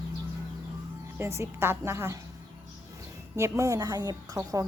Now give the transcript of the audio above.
เป็นซิปตัดนะคะ เย็บมือนะคะ เย็บเขาคอ